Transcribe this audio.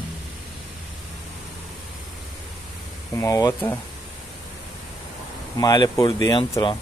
Uma outra malha por dentro, ó.